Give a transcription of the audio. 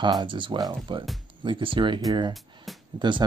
Pods as well. But you can see right here, it does have